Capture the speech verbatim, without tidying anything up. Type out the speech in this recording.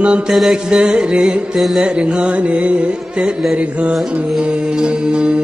Telekleri, tellerin hani, tellerin hani.